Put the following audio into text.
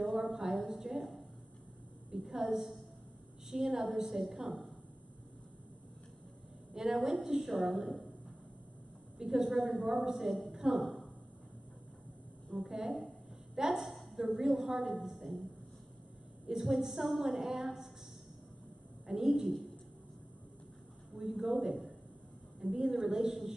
Arpaio's jail because she and others said, come. And I went to Charlotte because Reverend Barber said, come. Okay? That's the real heart of the thing, is when someone asks, I need you, will you go there and be in the relationship?